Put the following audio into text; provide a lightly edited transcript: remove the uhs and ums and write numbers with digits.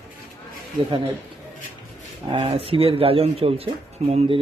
যেখানে শিবের গাজন চলছে মন্দির।